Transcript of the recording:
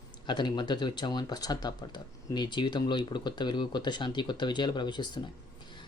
అతనికి మద్దతు ఇచ్చాము అని పశ్చాత్తాపడతారు. నీ జీవితంలో ఇప్పుడు కొత్త వెలుగు, కొత్త శాంతి, కొత్త విజయాలు ప్రవేశిస్తున్నాయి.